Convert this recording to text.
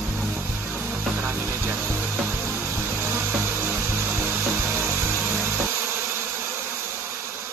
Necə?